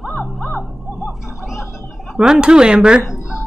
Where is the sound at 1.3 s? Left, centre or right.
Centre.